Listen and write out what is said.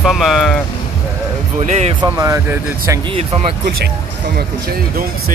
فما volley، فما تشنقيل، فما كل شيء، فما كل شيء. Donc.